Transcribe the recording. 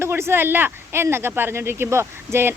കുടിച്ചതല്ല എന്നൊക്കെ പറഞ്ഞുകൊണ്ടിരിക്കുമ്പോൾ ജയൻ.